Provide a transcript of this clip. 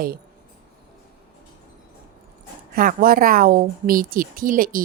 หากว่าเรามีจิตที่ละเอี